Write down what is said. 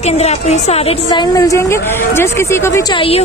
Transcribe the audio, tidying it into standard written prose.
के अंदर आपको ये सारे डिज़ाइन मिल जाएंगे। जिस किसी को भी चाहिए।